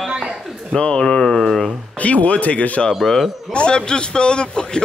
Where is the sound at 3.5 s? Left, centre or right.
Left.